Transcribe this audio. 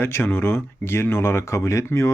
Erçanur'u gelin olarak kabul etmiyor.